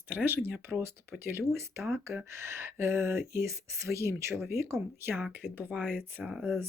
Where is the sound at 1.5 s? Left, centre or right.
Right.